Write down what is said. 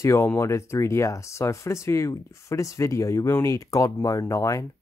To your modded 3DS. So for this video, you will need Godmode 9.